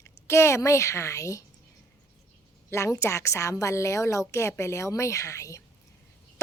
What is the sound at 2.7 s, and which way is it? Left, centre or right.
A woman's voice, left.